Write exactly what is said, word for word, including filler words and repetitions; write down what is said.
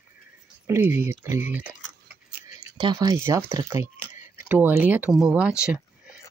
Привет, привет. Давай завтракай. В туалет умываться.